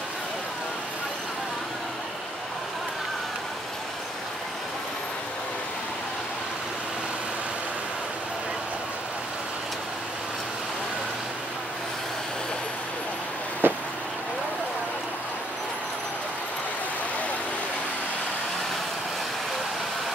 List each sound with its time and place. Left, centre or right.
13.6 s vehicle: right